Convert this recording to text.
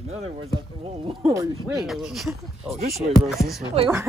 In other words, whoa, whoa, wait. Oh, this way, bro. It's this way. Wait,